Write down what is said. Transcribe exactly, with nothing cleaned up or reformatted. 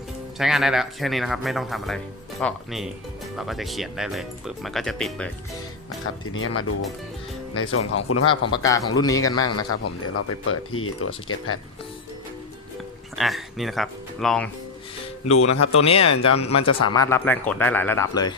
ใช้งานได้แล้วแค่นี้นะครับ ไม่ต้องทำอะไร ก็นี่เราก็จะเขียนได้เลยปึ๊บมันก็จะติดเลย นะครับ ทีนี้มาดู ในส่วนของคุณภาพของปากกาของรุ่นนี้กันบ้างนะครับ ผมเดี๋ยวเราไปเปิดที่ตัว Sketchpad อ่ะนี่นะครับ ลอง ดูนะครับ ตัวนี้จะมันจะสามารถรับแรงกดได้หลายระดับเลย